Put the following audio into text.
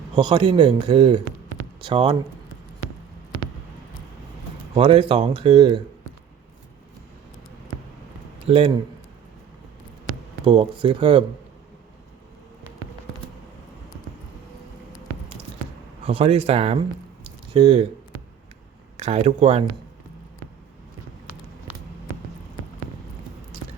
หัวข้อที่ 1 คือ ช้อน หัวข้อที่ 2 คือ เล่น บวกซื้อเพิ่ม หัวข้อที่ 3 คือ ขายทุกวัน